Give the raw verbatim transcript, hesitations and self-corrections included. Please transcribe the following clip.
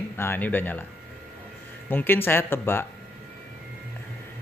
Nah, ini udah nyala. Mungkin saya tebak.